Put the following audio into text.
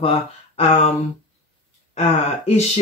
Issue.